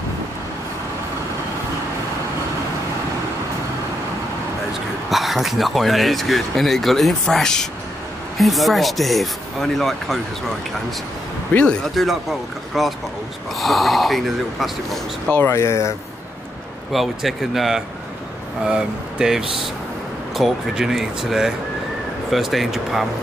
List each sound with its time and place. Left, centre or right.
5.1 s speech: centre
11.5 s speech: centre
11.9 s speech: centre
15.3 s speech: left
16.9 s speech: centre